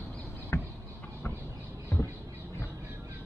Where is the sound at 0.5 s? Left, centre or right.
Left.